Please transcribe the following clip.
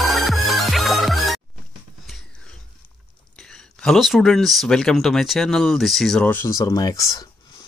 Hello students, welcome to my channel. This is Roshan Sir Max.